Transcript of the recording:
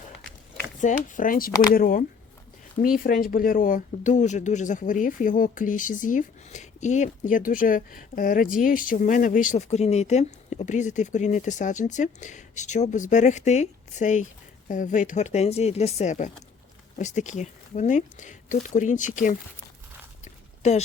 Це Френч Болеро. Мій Френч Болеро дуже-дуже захворів, його кліщ з'їв. І я дуже радію, що в мене вийшло вкорінити, обрізати і вкорінити саджанці, щоб зберегти цей вид гортензії для себе. Ось такі вони. Тут корінчики теж.